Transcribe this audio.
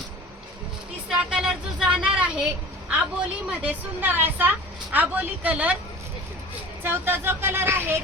तिसरा कलर जो जाणार आहे अबोलीमध्ये, सुंदर असा अबोली कलर. चौथा जो कलर आहे.